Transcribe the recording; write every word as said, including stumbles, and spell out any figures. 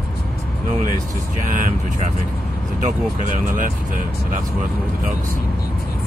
Normally it's just jammed with traffic. There's a dog walker there on the left, uh, allowed to walk the dogs.